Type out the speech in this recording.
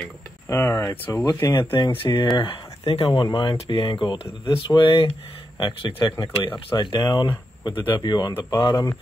All right, so looking at things here, I think I want mine to be angled this way, actually technically upside down with the W on the bottom.